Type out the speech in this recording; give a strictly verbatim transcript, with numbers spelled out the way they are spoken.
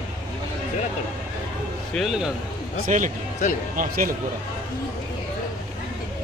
ಸೇಲ್ಗ. ಸೇಲಿಗೆ. ಸೇಲಿಗೆ. ಹಾಂ, ಸೇಲಿಗೆ ಪೂರ.